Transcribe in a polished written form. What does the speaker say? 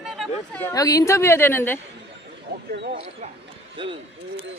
여기 인터뷰해야 되는데.